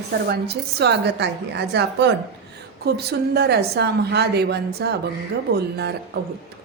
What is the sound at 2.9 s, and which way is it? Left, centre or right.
A woman's voice, right.